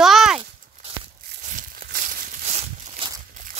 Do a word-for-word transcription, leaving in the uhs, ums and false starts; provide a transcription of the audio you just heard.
Дай!